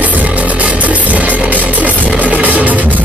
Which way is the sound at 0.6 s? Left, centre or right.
Right.